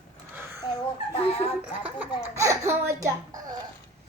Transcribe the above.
배고파요. 나도. 맞아.